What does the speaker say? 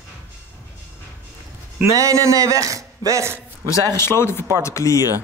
Nee, nee, nee, weg, weg. We zijn gesloten voor particulieren.